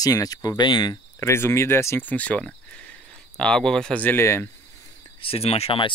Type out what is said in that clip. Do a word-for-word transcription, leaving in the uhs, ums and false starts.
Assim, né? Tipo, bem resumido, é assim que funciona. A água vai fazer ele se desmanchar mais.